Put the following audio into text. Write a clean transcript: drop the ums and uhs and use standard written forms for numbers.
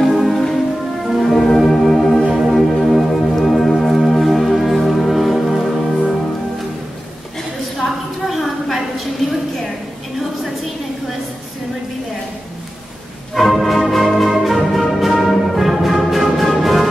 The stockings were hung by the chimney with care, in hopes that St. Nicholas soon would be there.